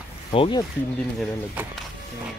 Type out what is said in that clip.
हो गया 3 दिन मेरा लगभग।